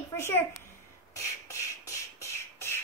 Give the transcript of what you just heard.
For sure.